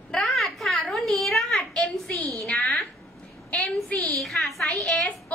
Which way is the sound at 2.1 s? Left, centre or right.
Left.